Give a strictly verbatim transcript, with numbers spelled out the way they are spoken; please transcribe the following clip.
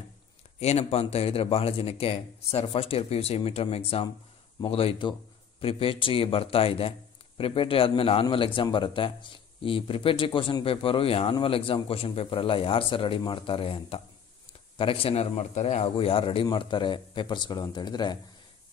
ಏನಪ್ಪ ಅಂತ ಹೇಳಿದರೆ, ಬಹಳ ಜನಕ್ಕೆ sir first year P U C mid term exam ಮುಗಿದೋಯ್ತು, ಪ್ರಿಪೇಟ್ರಿ ಬರ್ತಾ ಇದೆ, ಪ್ರಿಪೇಟ್ರಿ ಆದಮೇಲೆ ಆನ್ಯುವಲ್ ಎಕ್ಸಾಮ್ ಬರುತ್ತೆ, ಈ preparatory question paper, ಈ annual exam question ಪೇಪರೆಲ್ಲ ಯಾರು ಸರ್ ರೆಡಿ ಮಾಡ್ತಾರೆ ಅಂತ, ಕರೆಕ್ಷನ್ ಯಾರು ಮಾಡ್ತಾರೆ ಹಾಗೂ ಯಾರು ರೆಡಿ ಮಾಡ್ತಾರೆ ಪೇಪರ್ಸ್ಗಳು ಅಂತ ಹೇಳಿದರೆ.